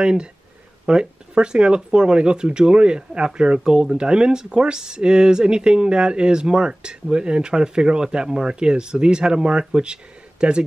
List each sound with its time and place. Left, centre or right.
0.0 s speech: right